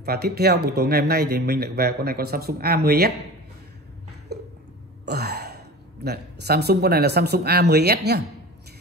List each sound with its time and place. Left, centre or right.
0.0 s speech: right
4.3 s a sound: right
5.0 s throat clearing: right
6.0 s speech: right